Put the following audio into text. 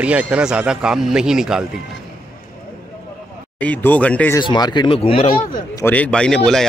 इतना ज़्यादा काम नहीं निकालती। 2 घंटे से इस मार्केट में घूम रहा हूँ और एक भाई ने बोला।